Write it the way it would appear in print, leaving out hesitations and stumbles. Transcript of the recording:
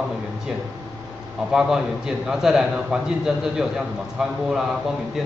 的元件，好，发光元件，然后再来呢，环境侦测就有像什么超音波啦、光敏电。